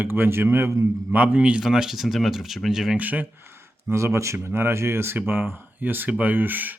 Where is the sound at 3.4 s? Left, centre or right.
Right.